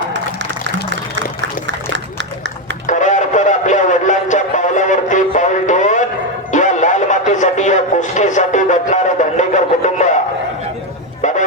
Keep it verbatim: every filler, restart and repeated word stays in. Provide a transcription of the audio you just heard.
खऱ्या अर्थानं आपल्या वडिलांच्या पावलावरती पाऊल ठेवून या लाल मातीसाठी, या कुस्तीसाठी झटणारं दांडेकर कुटुंब. बाबा.